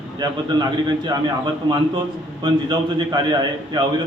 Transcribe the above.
याबद्दल नागरिकांचे आम्ही आभार तर मानतोच, पण जिजाऊचं जे कार्य आहे ते अविरत.